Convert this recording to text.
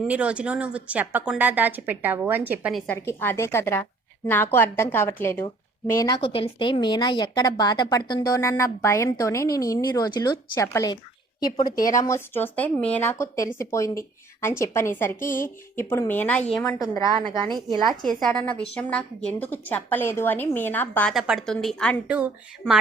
ఇన్ని రోజులు నువ్వు చెప్పకుండా దాచిపెట్టావు అని చెప్పనేసరికి, అదే కదరా నాకు అర్థం కావట్లేదు. మీనాకు తెలిస్తే మీనా ఎక్కడ బాధపడుతుందోనన్న భయంతోనే నేను ఇన్ని రోజులు చెప్పలేదు. ఇప్పుడు తీరా మోసి చూస్తే మీనాకు తెలిసిపోయింది అని చెప్పనేసరికి, ఇప్పుడు మీనా ఏమంటుందిరా అనగానే, ఇలా చేశాడన్న విషయం నాకు ఎందుకు చెప్పలేదు అని మీనా బాధపడుతుంది అంటూ.